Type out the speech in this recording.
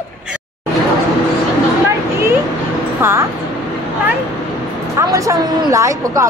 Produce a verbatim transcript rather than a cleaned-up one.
Light eh? Ha? Light? Amo siyang light, pagka.